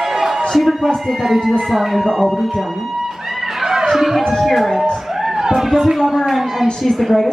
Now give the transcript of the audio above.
She requested that we do a song we've already done. She didn't get to hear it, but because we love her and she's the greatest.